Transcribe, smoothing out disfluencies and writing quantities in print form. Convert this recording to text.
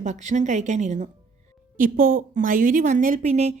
ഭക്ഷണം കഴിക്കാനിരുന്നു. ഇപ്പോൾ മയൂരി വന്നേൽ പിന്നെ.